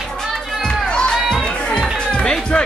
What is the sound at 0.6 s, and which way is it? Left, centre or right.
Crowd, centre.